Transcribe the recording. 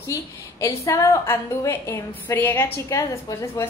El sábado anduve en friega, chicas. Después les voy a